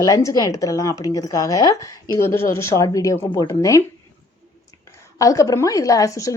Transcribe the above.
லஞ்சுக்கும் எடுத்துடலாம் அப்படிங்கிறதுக்காக இது வந்து ஒரு ஷார்ட் வீடியோவுக்கும் போட்டிருந்தேன். அதுக்கப்புறமா இதில் ஆஸ் யூஷுவல்.